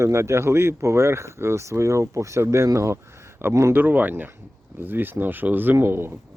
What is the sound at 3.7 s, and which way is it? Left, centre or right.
Speech, right.